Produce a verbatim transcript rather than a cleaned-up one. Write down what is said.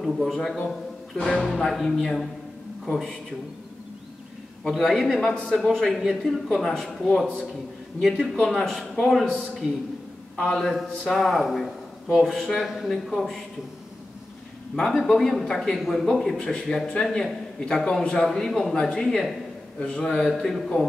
Bożego, któremu na imię Kościół. Oddajemy Matce Bożej nie tylko nasz płocki, nie tylko nasz polski, ale cały, powszechny Kościół. Mamy bowiem takie głębokie przeświadczenie i taką żarliwą nadzieję, że tylko